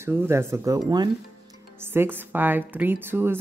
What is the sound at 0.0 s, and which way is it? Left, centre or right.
A woman's voice, centre.